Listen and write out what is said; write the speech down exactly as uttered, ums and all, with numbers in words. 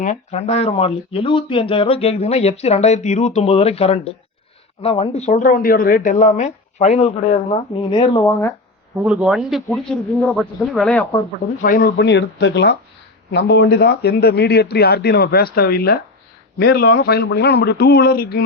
ரெண்டாயிரம் மாடல் எழுபத்தி அஞ்சாயிரம் ரூபாய் கேட்குதுங்கன்னா எஃப்சி ரெண்டாயிரத்தி இருபத்தொம்போது வரை கரண்ட்டு. ஆனால் வண்டி சொல்கிற வண்டியோட ரேட் எல்லாமே ஃபைனல் கிடையாதுன்னா நீங்கள் நேரில் வாங்க. உங்களுக்கு வண்டி பிடிச்சிருக்குங்கிற பட்சத்தில் விலையை அப்பாற்பட்டது ஃபைனல் பண்ணி எடுத்துக்கலாம். நம்ம வண்டி தான், எந்த மீடியேட்டர் யார்ட்டையும் நம்ம பேச தேவையில்லை. நேரில் வாங்க, ஃபைனல் பண்ணிக்கலாம். நம்மகிட்ட டூ வீலர் இருக்குங்க.